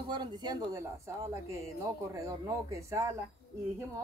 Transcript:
Fueron diciendo de la sala que no, corredor no, que sala. Y dijimos.